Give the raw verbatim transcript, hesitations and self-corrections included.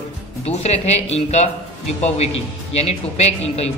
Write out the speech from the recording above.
दूसरे थे इंका युपाविकी यानी टुपेक इंका।